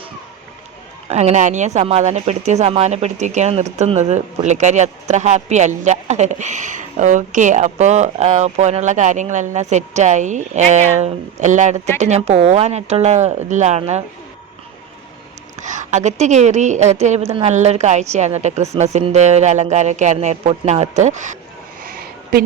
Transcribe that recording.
അങ്ങനെ അനിയൻ സമാധാനപ്പെടുത്തി സമാധാനപ്പെടുത്തിയൊക്കെയാണ് നിർത്തുന്നത്. പുള്ളിക്കാരി അത്ര ഹാപ്പി അല്ല. ഓക്കെ, അപ്പോൾ പോകാനുള്ള കാര്യങ്ങളെല്ലാം സെറ്റായി. എല്ലാം എടുത്തിട്ട് ഞാൻ പോകാനായിട്ടുള്ള ഇതിലാണ്. അകത്ത് കയറിയപ്പോൾ തന്നെ നല്ലൊരു കാഴ്ചയായിരുന്നു കേട്ടോ. ക്രിസ്മസിന്റെ ഒരു അലങ്കാരമൊക്കെ ആയിരുന്നു എയർപോർട്ടിനകത്ത്. പിന്നെ.